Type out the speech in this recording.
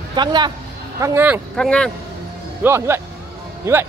Căng ra, căng ngang, căng ngang. Rồi, như vậy. Như vậy.